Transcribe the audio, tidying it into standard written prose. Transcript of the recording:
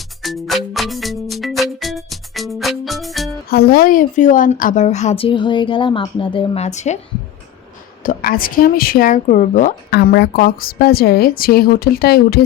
Hello everyone, আবার হাজির হয়ে গেলাম আপনাদের মাঝে। তো আজকে আমি শেয়ার করব আমরা কক্সবাজারে যে হোটেলটায় উঠে।